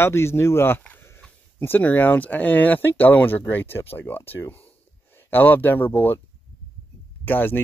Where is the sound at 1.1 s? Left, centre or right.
Left.